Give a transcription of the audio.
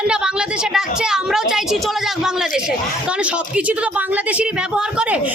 বাংলাদেশে ডাকছে, আমরাও চাইছি চলে যাক বাংলাদেশে, কারণ সব কিছু তো বাংলাদেশেরই ব্যবহার করে।